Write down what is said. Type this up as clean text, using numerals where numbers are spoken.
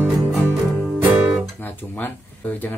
Nah, cuman jangan.